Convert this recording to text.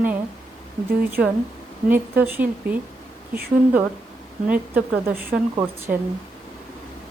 দুইজন নৃত্যশিল্পী কি সুন্দর নৃত্য প্রদর্শন করছেন।